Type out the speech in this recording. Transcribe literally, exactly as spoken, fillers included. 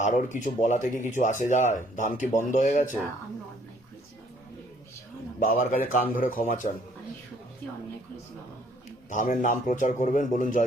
কারোর কিছু বলা থেকে কিছু আসে যায়? ধাম কি বন্ধ হয়ে গেছে? আমি অন্যায় করেছি বাবা, আমি ভীষণ বাবার কাছে কান ধরে ক্ষমা চান। আমি সত্যি অন্যায় করেছি বাবা। ধামের নাম প্রচার করবেন, বলুন জয়।